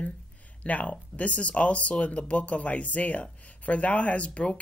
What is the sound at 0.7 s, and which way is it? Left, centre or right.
Speech, left.